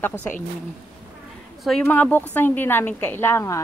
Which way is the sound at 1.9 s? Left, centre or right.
Left.